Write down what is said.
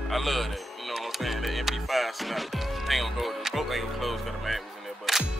I love that. You know what I'm saying? The MP5 snap. Ain't gonna go, both ain't gonna close because the mag was in there, but.